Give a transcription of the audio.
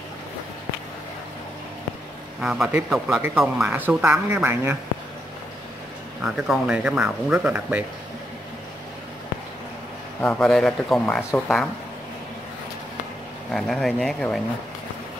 Và tiếp tục là cái con mã số 8 các bạn nha. Cái con này cái màu cũng rất là đặc biệt. Và đây là cái con mã số 8. Nó hơi nhát các bạn nha.